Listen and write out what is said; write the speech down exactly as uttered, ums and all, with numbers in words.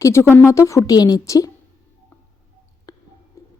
কিছুক্ষণ মতো ফুটিয়ে নিচ্ছি।